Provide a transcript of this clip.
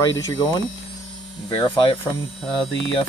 Right as you're going. Verify it from the